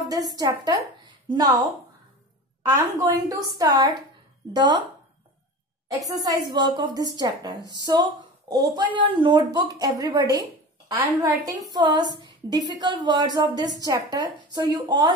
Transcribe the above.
This chapter. Now I am going to start the exercise work of this chapter. So open your notebook, everybody. I am writing first difficult words of this chapter, so you all